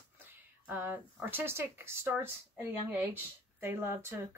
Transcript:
Artistic starts at a young age. They love to